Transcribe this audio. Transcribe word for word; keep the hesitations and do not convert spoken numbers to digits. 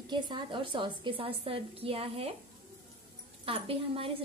के साथ और सॉस के साथ सर्व किया है। आप भी हमारे।